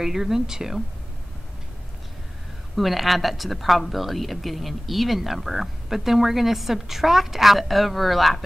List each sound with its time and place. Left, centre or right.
0.0 s speech: centre
2.7 s a woman's voice: centre